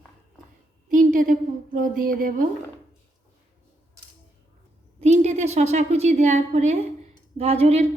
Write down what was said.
তিনটেতে পুরো দিয়ে দেব। তিনটেতে শসা কুচি দেওয়ার পরে গাজরের।